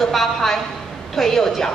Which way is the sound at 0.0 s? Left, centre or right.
Centre.